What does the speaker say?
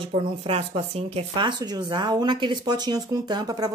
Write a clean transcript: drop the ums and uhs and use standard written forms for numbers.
Pôr num frasco assim, que é fácil de usar, ou naqueles potinhos com tampa pra